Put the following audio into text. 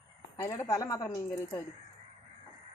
അയിലയുടെ തല മാത്രം മീൻ കറി വെച്ചാൽ മതി.